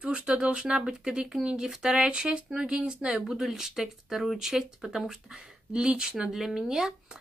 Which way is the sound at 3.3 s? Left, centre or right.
Centre.